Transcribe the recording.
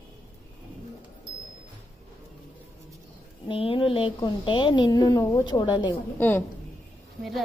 నేను లేకుంటే నిన్ను నువ్వు చూడలేవు. మిర్రర్.